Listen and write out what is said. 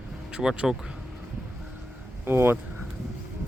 Чувачок. Вот.